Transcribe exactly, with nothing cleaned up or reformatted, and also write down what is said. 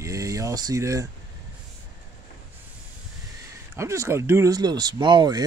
Yeah, y'all see that? I'm just gonna do this little small area.